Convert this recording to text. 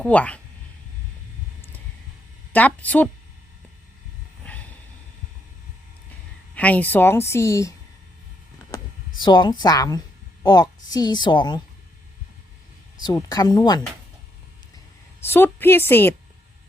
ขั้ว จับสุด ให้24 23ออก42สูตรคำนวณ สุดพิเศษ